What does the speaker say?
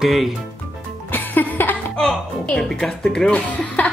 Ok. Oh, me picaste, creo.